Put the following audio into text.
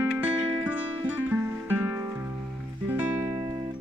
(no speech)